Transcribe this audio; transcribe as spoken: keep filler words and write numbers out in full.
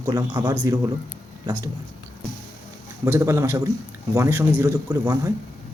করলাম, আবার জিরো হলো, লাস্টে ওয়ান। বোঝাতে পারলাম আশা করি। ওয়ানের সঙ্গে জিরো যোগ করলে ওয়ান হয়।